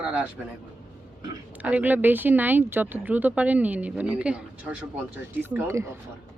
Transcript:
আর আসবে না এগুলো। আর এগুলো বেশি নাই, যত দ্রুত পারেন নিয়ে নেবেন। ওকে, 650 discount offer.